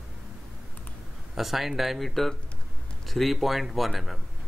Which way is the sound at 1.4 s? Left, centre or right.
Centre.